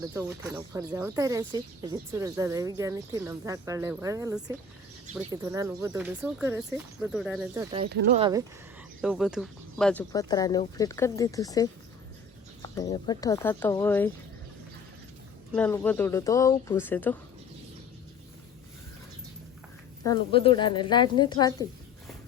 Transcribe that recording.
જો ઉઠીને ફરજા ઉતાર્યા છે. હજી સુરજ દાદા આવી ગયા નથી ને આમ ઝાકળ લેવું આવેલું છે. આપણે કીધું નાનું બધોડું શું કરે છે? બધોડાને જો ટાઈટ ન આવે એવું બધું બાજુ પતરાને એવું ફિટ કરી દીધું છે. અહીંયા ભઠ્ઠો થતો હોય. નાનું બધોડું તો ઊભું છે. તો નાનું બધોડાને લાઈટ નથી થતી.